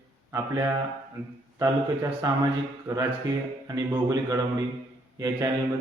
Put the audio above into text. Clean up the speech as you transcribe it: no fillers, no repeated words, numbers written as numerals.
आपल्या तालुक्याच्या सामाजिक, राजकीय आणि भौगोलिक घडामोडी या चॅनलमध्ये.